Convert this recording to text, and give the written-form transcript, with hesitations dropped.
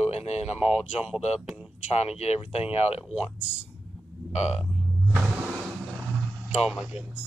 And then I'm all jumbled up and trying to get everything out at once. Oh my goodness.